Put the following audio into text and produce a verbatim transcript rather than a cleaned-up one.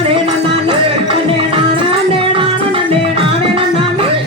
நன்னானா நன்னே நானே நானே நன்னே நானே நன்னானா.